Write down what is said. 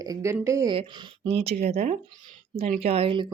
Egg అంటే నీచు కదా, దానికి ఆయిల్.